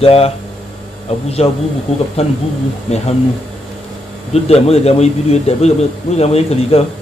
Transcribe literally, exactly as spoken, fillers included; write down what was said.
Riga Abuja bubu ko kaftan bubu mai hannu. Duk da mun riga mun yi bidiyo yadda mun riga mun yanka rigar.